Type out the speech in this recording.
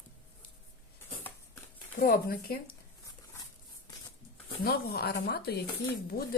Пробники нового аромату, який буде.